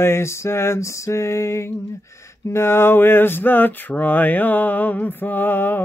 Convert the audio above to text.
And sing. Now is the triumph of